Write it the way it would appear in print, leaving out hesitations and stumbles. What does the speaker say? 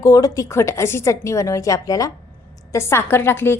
गोड तिखट अशी चटणी बनवायची आपल्याला. तर साखर टाकली.